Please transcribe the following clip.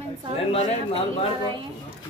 साहब हमारे यहाँ पहली बार आए हैं।